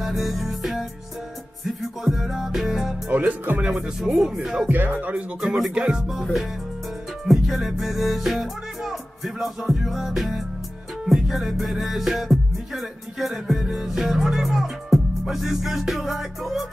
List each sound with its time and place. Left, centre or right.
0.0 s music: centre
3.1 s speech: right
4.1 s music: centre
4.6 s speech: right
5.4 s music: centre
7.2 s music: centre